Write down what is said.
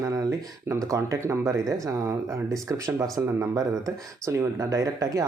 ಚಾನಲಲ್ಲಿ ನಮ್ಮದು contact number ಇದೆ. ಡಿಸ್ಕ್ರಿಪ್ಷನ್ ಬಾಕ್ಸಲ್ಲಿ ನನ್ನ ನಂಬರ್ ಇರುತ್ತೆ. ಸೊ ನೀವು ಡೈರೆಕ್ಟಾಗಿ.